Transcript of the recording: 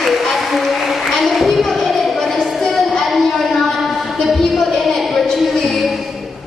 ADNI, and the people in it, whether still in ADNI or not, the people in it were truly